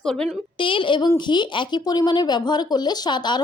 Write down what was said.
করবেন। তেল এবং ঘি একই পরিমাণে ব্যবহার করলে স্বাদ আরও।